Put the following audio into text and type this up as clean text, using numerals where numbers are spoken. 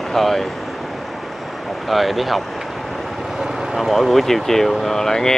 Một thời đi học, mỗi buổi chiều chiều lại nghe.